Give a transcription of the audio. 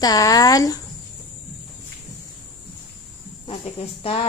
Crystal. Ate Crystal.